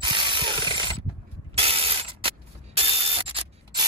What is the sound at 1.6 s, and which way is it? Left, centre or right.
Spray, centre.